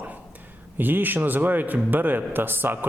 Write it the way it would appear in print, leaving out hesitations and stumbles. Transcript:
Її ще називають Беретта Сакко.